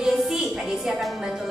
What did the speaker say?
Desi. Kak Desi akan membantu.